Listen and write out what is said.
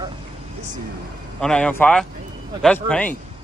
This is on that M5? That's paint.